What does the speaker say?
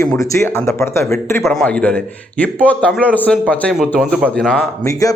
முடிச்சு அந்த படத்தை வெற்றி படமாக ஆகிட்டாரு. இப்போது தமிழரசன் பச்சைமுத்து வந்து பார்த்தீங்கன்னா மிக